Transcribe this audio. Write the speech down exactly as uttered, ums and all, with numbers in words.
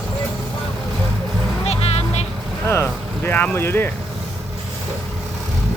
ไม่อาร์มไง เออดีอาร์มมาอยู่นี่